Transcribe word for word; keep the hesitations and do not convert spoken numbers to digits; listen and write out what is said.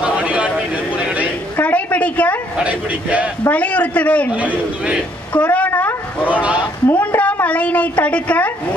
வழிகாட்டி நெறிமுறைகளை கடைபிடிக்க கடைபிடிக்க வலியுறுத்துவேன். கொரோனா கொரோனா மூன்றாம் அலையினை தடுக்க.